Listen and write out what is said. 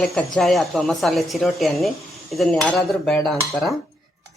ಕಜ್ಜಾಯ ಅಥವಾ ಮಸಾಲೆ ಚಿರೋಟಿ ಅನ್ನಿ, ಇದನ್ನು ಯಾರಾದರೂ ಬೇಡ ಅಂತಾರ.